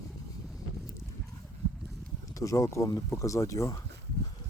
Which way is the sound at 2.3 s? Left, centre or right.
Left.